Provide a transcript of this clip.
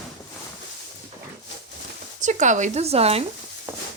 Цікавий дизайн.